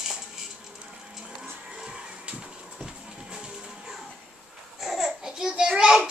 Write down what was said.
I killed the red.